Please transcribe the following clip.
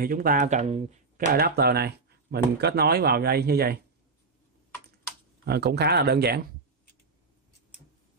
Thì chúng ta cần cái adapter này, mình kết nối vào đây như vậy, cũng khá là đơn giản.